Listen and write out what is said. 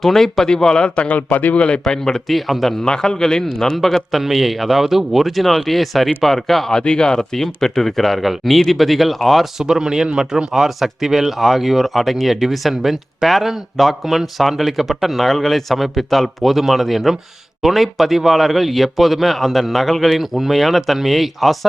துணை பதிவாளர் தங்கள் பதிவுகளை பயன்படுத்தி அந்த நகல்களின் நம்பகத்தன்மையை, அதாவது ஒரிஜினாலிட்டியை சரிபார்க்க அதிகாரத்தையும் பெற்றிருக்கிறார்கள். நீதிபதிகள் ஆர். சுப்பிரமணியன் மற்றும் ஆர். சக்திவேல் ஆகியோர் அடங்கிய division bench parent document சான்றளிக்கப்பட்ட நகல்களை சமர்ப்பித்தால் போதுமானது என்றும், துணை பதிவாளர்கள் எப்போதுமே அந்த நகல்களின் உண்மையான தன்மையை